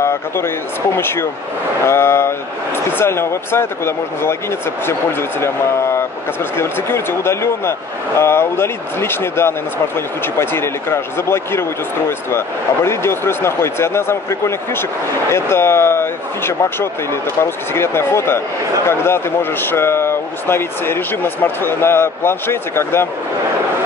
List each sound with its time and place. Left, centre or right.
0.9 s speech: left
5.4 s speech: left